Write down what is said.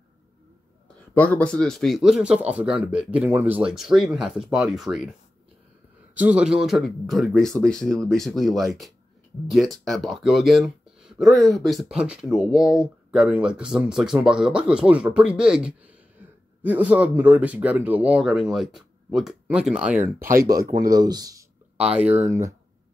Bakugo busted his feet, lifting himself off the ground a bit, getting one of his legs freed and half his body freed. As soon as Sledge Villain tried to basically like get at Bakugo again, Midoriya basically punched into a wall, grabbing like some of Bakugo's explosions are pretty big. Saw Midoriya basically grab into the wall, grabbing like not like an iron pipe, but like one of those iron